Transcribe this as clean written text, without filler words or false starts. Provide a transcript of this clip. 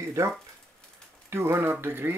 Heated up, 200 degrees.